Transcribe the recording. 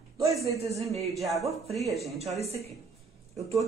2,5 litros de água fria, gente, olha isso aqui. Eu tô